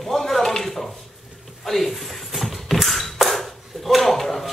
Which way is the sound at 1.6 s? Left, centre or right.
Centre.